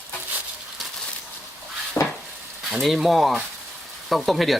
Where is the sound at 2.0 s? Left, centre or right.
Left.